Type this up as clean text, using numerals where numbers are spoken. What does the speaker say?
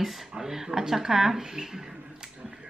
At saka,